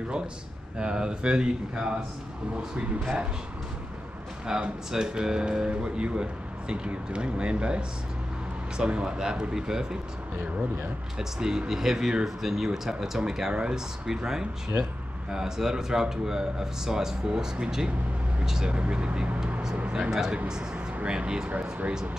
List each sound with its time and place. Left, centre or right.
0.7 s speech: centre
4.5 s speech: centre
11.1 s speech: centre